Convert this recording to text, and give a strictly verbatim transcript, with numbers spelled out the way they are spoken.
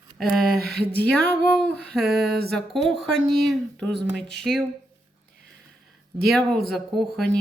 Е, дьявол, е, закохані, туз мечів. Дьявол, закохані.